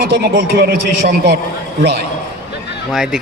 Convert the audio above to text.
অন্যতম গোলকিপার রয়েছে শঙ্কর রায়। মায়ের দিকে।